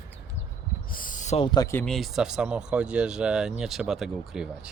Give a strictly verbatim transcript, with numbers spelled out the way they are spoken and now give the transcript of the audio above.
Są takie miejsca w samochodzie, że nie trzeba tego ukrywać.